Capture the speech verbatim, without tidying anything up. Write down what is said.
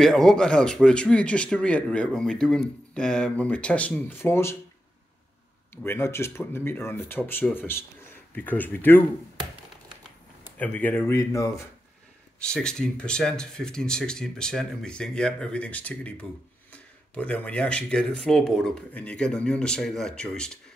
I hope that helps, but it's really just to reiterate, when we're doing, uh, when we're testing floors, we're not just putting the meter on the top surface, because we do, and we get a reading of sixteen percent, fifteen, sixteen percent, and we think, yep, everything's tickety-boo. But then when you actually get a floorboard up and you get on the underside of that joist,